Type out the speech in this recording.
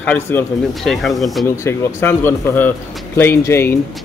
Harris is going for milkshake, Hannah's going for milkshake, Roxanne's going for her plain Jane.